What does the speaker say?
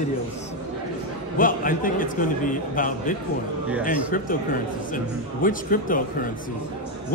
Videos. Well, I think it's going to be about Bitcoin and cryptocurrencies and which cryptocurrencies.